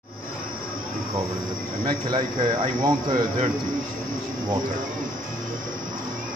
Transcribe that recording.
I cover it. I make like I want dirty water.